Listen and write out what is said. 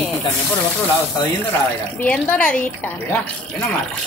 Y también por el otro lado, está bien dorada, mira. Bien doradita. Mira, ve nomás.